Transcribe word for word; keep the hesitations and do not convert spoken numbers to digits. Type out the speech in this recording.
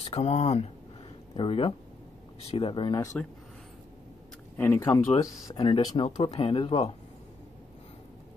Come on. There we go. You see that very nicely. And he comes with an additional thwip hand as well.